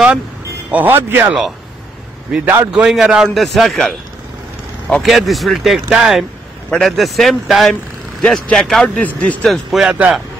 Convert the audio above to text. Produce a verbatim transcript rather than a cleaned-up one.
अहोत गेलो without going around the circle. Okay, this will take time, but at the same time, just check out this distance. पळय आतां.